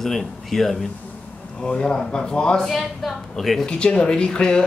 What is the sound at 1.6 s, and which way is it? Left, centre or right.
Speech, centre.